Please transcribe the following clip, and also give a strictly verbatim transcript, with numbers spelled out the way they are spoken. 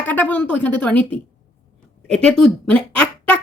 টাকাটা পর্যন্ত ওইখান থেকে তোরা নিতি। এতে তুই মানে একটা।